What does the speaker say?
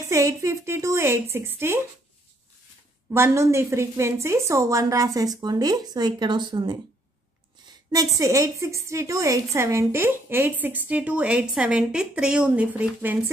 850 to 860 1 ఉంది frequency, so 1 రాసేసుకోండి. So ఇక్కడ వస్తుంది. Next 860 to 870, 860 to 870 3 ఉంది ఫ్రీక్వెన్సీ.